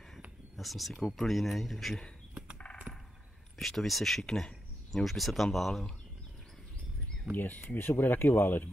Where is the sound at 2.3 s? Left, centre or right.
Centre.